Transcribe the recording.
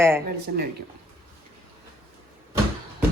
വെളിച്ചെണ്ണ ഒഴിക്കും.